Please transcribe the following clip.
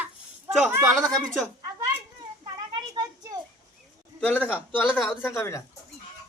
চ, তুই আলাদা খাবি, চ। আবার কাড়াকাড়ি করছে। তুই আলাদা খা, তুই আলাদা খা, ওদের সঙ্গে খাবি না।